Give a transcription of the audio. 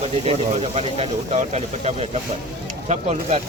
25, 33, 34, 45, 50, 48, 50, 56, 56 રૂપિયા.